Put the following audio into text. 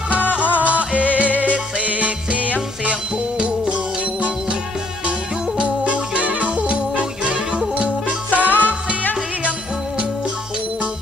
คอเอกเสกเสียงเสียงคู่ อยู่อยู่อยู่อยู่อยู่อยู่สองเสียงเอียงอู อู